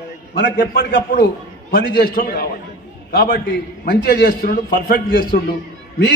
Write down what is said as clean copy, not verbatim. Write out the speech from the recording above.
మనకు ఎప్పటికప్పుడు పని చేసేటోళ్ళు కావాలి. కాబట్టి మంచిగా చేస్తున్నాడు, పర్ఫెక్ట్ చేస్తుండు. మీ.